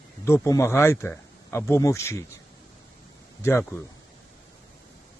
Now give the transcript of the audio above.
Допомагайте або мовчіть. Дякую.